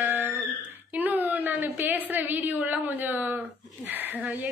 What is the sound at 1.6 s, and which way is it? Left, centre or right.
A woman's voice, right.